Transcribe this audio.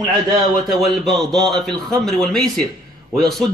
العداوة والبغضاء في الخمر والميسر.